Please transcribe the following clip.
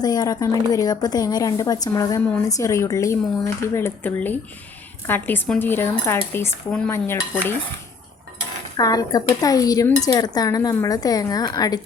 തയ്യാറാക്കാൻ വേണ്ടി 1 കപ്പ് തേങ്ങ, 2 പച്ചമുളക്, 3 ചെറിയുള്ളി, 3 വെളുത്തുള്ളി, 1/4 ടീസ്പൂൺ ജീരകം, 1/4 ടീസ്പൂൺ മഞ്ഞൾപ്പൊടി, 1/4 കപ്പ് തൈരും ചേർത്താണ് നമ്മൾ തേങ്ങ.